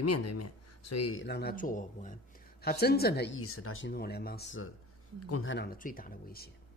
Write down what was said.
面对面，所以让他坐卧不安。他真正的意识到新中国联邦是共产党的最大的威胁。